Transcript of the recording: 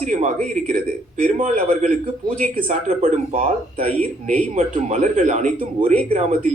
ஆச்சரியமாக இருக்கிறது. பெருமாள் அவர்களுக்கு பூஜைக்கு சாற்றப்படும் பால், தயிர், நெய் மற்றும் மலர்கள் அனைத்தும் ஒரே கிராமத்தில்.